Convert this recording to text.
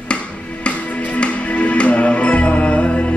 Now I